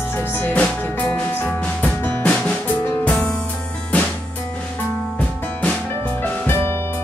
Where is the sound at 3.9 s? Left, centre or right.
Centre.